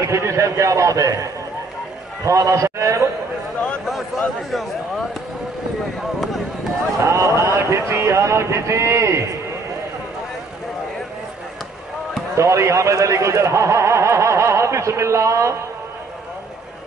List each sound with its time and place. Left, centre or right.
0.0 s a man's voice: right
4.5 s speech: centre
7.1 s speech: right
12.4 s speech: right